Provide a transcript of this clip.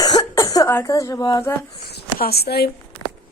Arkadaşlar, bu arada hastayım.